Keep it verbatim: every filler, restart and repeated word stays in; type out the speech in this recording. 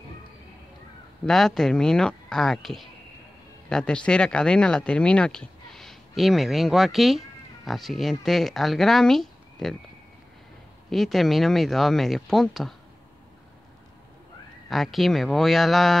La termino aquí. La tercera cadena la termino aquí. Y me vengo aquí al siguiente, al Granny, y termino mis dos medios puntos. Aquí me voy a la